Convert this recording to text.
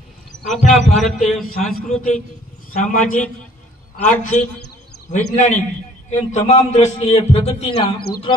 આપણા ભારતે સાંસ્કૃતિક, સામાજિક, આર્થિક, વૈજ્ઞાનિક એમ તમામ દ્રષ્ટિએ પ્રગતિના ઉતરો.